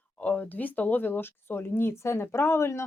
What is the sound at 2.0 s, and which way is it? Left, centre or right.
Speech, left.